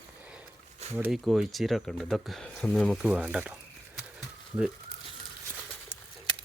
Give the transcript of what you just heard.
ഇവിടെ ഈ കോഴിച്ചീരൊക്കെ ഉണ്ട്. ഇതൊക്കെ ഒന്നും നമുക്ക് വേണ്ട കേട്ടോ. ഇത്.